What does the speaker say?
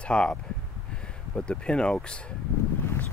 Top, but the pin oaks.